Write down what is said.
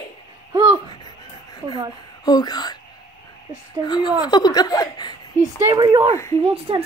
Oh. Oh god. Oh god. Just stay where you are. Oh god. He stay where you are. He won't stand.